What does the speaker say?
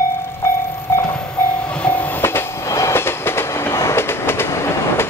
(no speech)